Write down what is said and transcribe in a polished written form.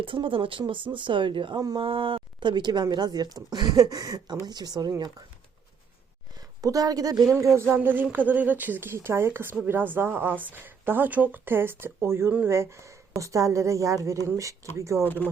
Yırtılmadan açılmasını söylüyor ama tabii ki ben biraz yırttım. Ama hiçbir sorun yok. Bu dergide benim gözlemlediğim kadarıyla çizgi hikaye kısmı biraz daha az. Daha çok test, oyun ve posterlere yer verilmiş gibi gördüm.